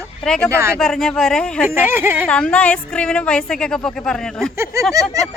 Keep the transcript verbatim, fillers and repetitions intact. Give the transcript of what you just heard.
ഇത്രയൊക്കെ പൊക്കി പറഞ്ഞ പോരെ? തന്ന ഐസ്ക്രീമിനും പൈസക്കൊക്കെ പൊക്കി പറഞ്ഞിട്ടുണ്ട്.